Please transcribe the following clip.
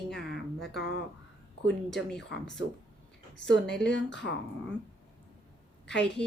งาม แล้วก็คุณจะมีความสุข ส่วนในเรื่องของ ใครที่